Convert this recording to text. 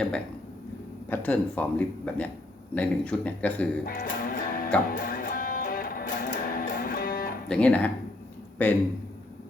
จะแบ่ง pattern form riff แบบเนี้ยในหนึ่งชุดเนี่ยก็คือ กับ อย่างนี้นะฮะ เป็น